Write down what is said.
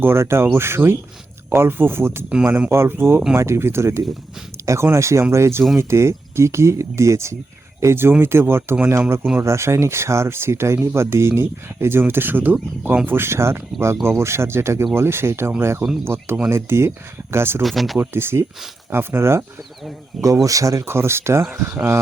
গোড়াটা অবশ্যই অল্প মানে অল্প মাটির ভিতরে দিবেন। এখন আসি আমরা এই জমিতে কি কি দিয়েছি। এই জমিতে বর্তমানে আমরা কোনো রাসায়নিক সার ছিটাইনি বা দিইনি। এই জমিতে শুধু কম্পোস্ট সার বা গোবর সার যেটাকে বলে সেইটা আমরা এখন বর্তমানে দিয়ে গাছ রোপণ করতেছি। আপনারা গোবর সারের খরচটা